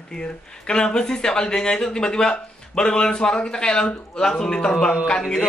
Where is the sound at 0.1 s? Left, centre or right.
Centre.